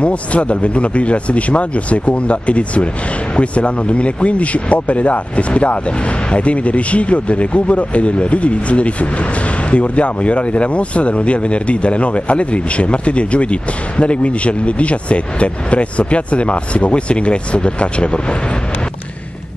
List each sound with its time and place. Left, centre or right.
0.0 s speech: left